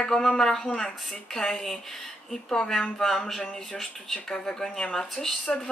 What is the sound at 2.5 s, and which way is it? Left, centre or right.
Speech, left.